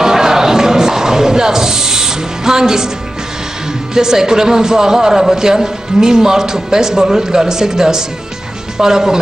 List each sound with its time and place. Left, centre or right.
0.0 s music: centre
3.9 s a man's voice: centre